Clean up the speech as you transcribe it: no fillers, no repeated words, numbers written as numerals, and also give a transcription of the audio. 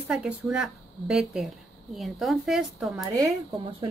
Esta que es una Better. Y entonces tomaré, como suele